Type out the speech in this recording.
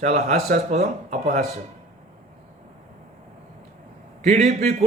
చాలా హాస్యాస్పదం, అపహాస్యం. టీడీపీ.